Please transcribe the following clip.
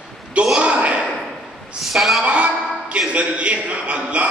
दुआ है। सलावात के जरिए हम अल्लाह।